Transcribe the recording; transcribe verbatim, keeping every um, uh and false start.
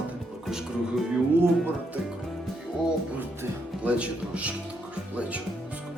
Також кругові оберти, кругові оберти. Плечі трошки також, плечі.